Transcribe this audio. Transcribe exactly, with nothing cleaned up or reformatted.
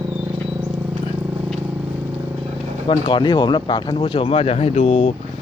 วันก่อนที่ผมรับปากท่านผู้ชมว่าจะให้ดู